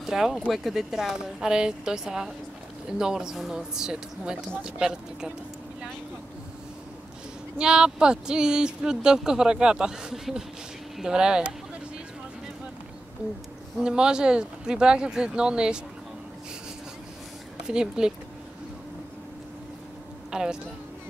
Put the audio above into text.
Трябва. Кое къде трябва да е. Аре, той сега е много развълнуван сашето. В момента му треперят краката. Няма път, ти ми изплю дъвка в ръката. Добре, бе. Не може, прибрах я в едно нещо. В един плик. Аре, братле.